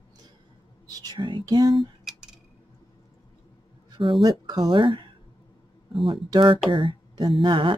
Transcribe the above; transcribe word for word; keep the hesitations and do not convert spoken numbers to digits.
Let's try again. For a lip color, I want darker than that.